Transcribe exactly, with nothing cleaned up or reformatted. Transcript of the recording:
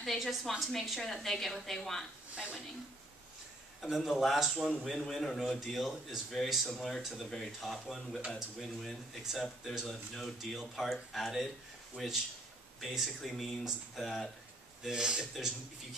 They just want to make sure that they get what they want by winning. And then the last one, win-win or no deal, is very similar to the very top one, that's win-win, except there's a no deal part added, which basically means that there, if there's, if you